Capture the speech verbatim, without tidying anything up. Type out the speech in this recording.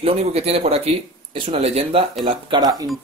Lo único que tiene por aquí es una leyenda en la cara.